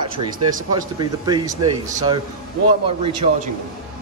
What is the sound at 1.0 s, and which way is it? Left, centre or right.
Speech, centre.